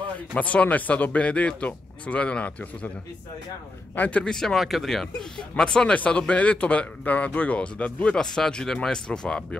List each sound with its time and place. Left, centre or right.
0.3 s speech: centre
3.9 s a man's voice: left
4.2 s speech: centre